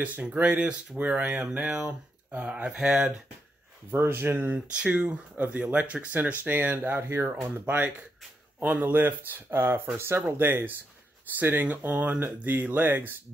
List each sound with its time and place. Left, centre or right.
0.0 s speech: right
3.9 s speech: right
4.7 s speech: centre